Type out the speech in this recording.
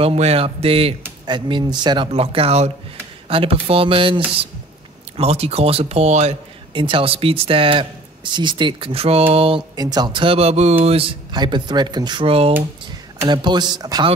Firmware update, admin setup lockout, under performance, multi-core support, Intel SpeedStep, C-state control, Intel Turbo Boost, hyperthread control, and a post power.